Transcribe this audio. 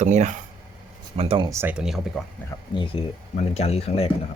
ตรงนี้นะ มันต้องใส่ตัวนี้เข้าไปก่อนนะครับ นี่คือมันเป็นการรื้อครั้งแรกนะครับ